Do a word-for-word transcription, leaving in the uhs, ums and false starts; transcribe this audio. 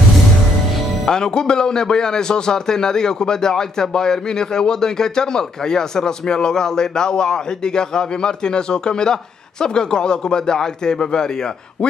Aanu ku bilownay bayaan ay soo saartay naadiga kubadda cagta Bayern Munich ee wadanka Jarmalka ayaa si rasmiya looga hadlay dhaawaca xidiga Javi Martinez oo ka mid ah safka kooxda kubadda cagta ee Bavaria.